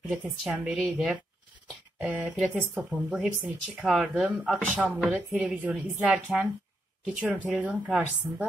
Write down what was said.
Pilates çemberiydi, pilates topumdu. Hepsini çıkardım. Akşamları televizyonu izlerken geçiyorum televizyonun karşısında.